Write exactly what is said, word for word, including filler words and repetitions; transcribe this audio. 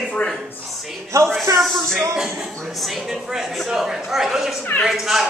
Friends. Satan and Healthcare for Friends. zombies. Satan and Friends. So, all right, those are some great titles.